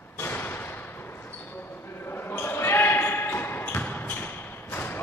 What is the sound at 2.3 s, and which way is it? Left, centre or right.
Basketball bounce, left.